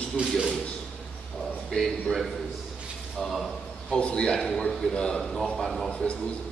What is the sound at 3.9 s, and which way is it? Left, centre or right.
Speech, centre.